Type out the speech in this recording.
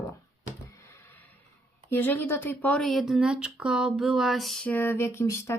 Jeżeli do tej pory, jedyneczko, byłaś w jakimś